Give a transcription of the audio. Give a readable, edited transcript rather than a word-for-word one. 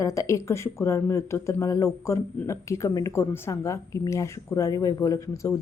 तर आता एकच शुक्रवार मिळतो, तर मला लवकर नक्की कमेंट करून सांगा की मी या शुक्रवारी वैभवलक्ष्मीचं.